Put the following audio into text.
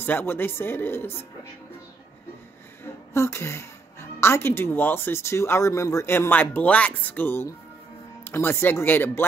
Is that what they say it is? Okay. I can do waltzes too. I remember in my black school, in my segregated black